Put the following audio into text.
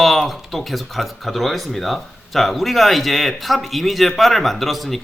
또 계속 가도록 하겠습니다. 자, 우리가 이제 top image bar를 만들었으니까.